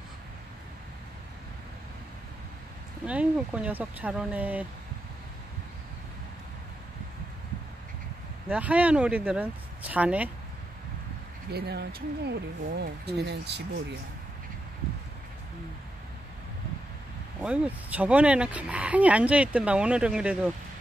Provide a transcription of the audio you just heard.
아이고, 그 녀석 잘 오네. 내 하얀 오리들은 자네. 얘는 청둥오리고 쟤는 집오리야. 어이구, 저번에는 가만히 앉아있더만 오늘은 그래도.